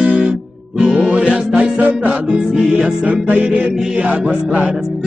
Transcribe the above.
Glórias das Santa Luzia, Santa Irene, Águas Claras.